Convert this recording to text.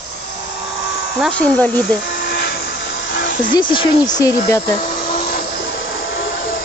Наши инвалиды. Здесь еще не все ребята.